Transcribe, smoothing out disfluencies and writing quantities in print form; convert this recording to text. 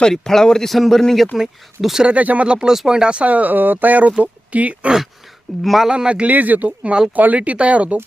Sorry, फळावरती sunburning येत नाही. दुसरा त्याच्यामधला प्लस पॉईंट असा तयार होतो की मालांना ग्लेज येतो, माल क्वालिटी तयार होतो.